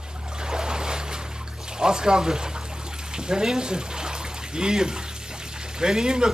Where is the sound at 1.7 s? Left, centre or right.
Centre.